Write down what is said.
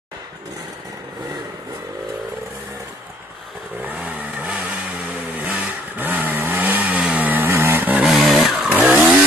(no speech)